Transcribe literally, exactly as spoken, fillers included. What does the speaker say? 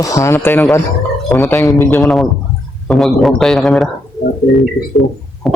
Hanap tayo ng kuan. Huwag na tayong video muna mag mag-off tayo ng camera. Ate Kristo.